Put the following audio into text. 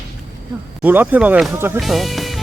물 앞에 방향 살짝 했다.